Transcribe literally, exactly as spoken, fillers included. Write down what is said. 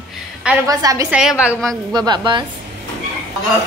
Ano ba sabi sa'yo bago magbaba, boss?